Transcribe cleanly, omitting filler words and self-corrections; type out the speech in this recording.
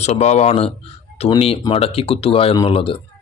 സ്വഭാവമാണ് തുണി മടക്കി കുത്തുക എന്നുള്ളത്.